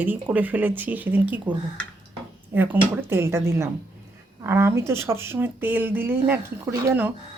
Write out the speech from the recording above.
দেরি করে ফেলেছি, সেদিন কি করব, এরকম করে তেলটা দিলাম। আর আমি তো সবসময় তেল দিলেই না কী করি জানো,